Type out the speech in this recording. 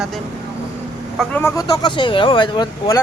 Natin. Pag lumagotok kasi, wala.